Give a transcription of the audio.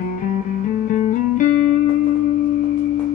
(no speech)